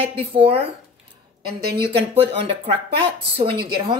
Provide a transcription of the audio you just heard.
Night before, and then you can put on the crock pot. So when you get home